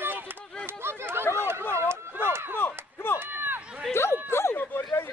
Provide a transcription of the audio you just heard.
Come on, come on, come on, come on, come on. Go, go!